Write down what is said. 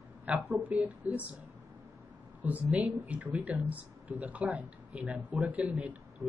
appropriate listener, whose name it returns to the client in an OracleNet